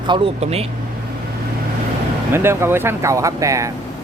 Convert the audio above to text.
เข้ารูปตรงนี้ เหมือนเดิมกับเวอร์ชั่นเก่าครับ แต่